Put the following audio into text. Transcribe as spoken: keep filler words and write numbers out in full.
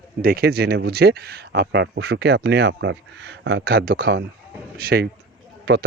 দেখে জেনে বুঝে আপনার পশুকে আপনি আপনার খাদ্য খাওয়ান। সেই।